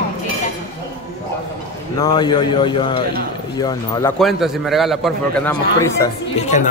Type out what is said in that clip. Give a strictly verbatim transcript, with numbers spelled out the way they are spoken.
No, yo, yo, yo, yo no. La cuenta si me regala, por favor, que andamos prisa. Es que no.